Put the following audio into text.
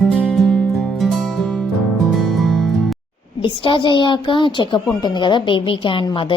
Discharge అయ్యాక checkup ఉంటుంది కదా బేబీకి అండ్ మదర్.